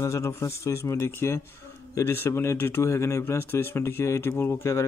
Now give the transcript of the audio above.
चाहता हूँ फ्रेंड्स। तो इसमें देखिए 87 82 है कि नहीं फ्रेंड्स। तो इसमें देखिए 84 को क्या करेगा।